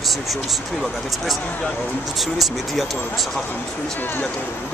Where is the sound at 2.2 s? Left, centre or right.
Centre.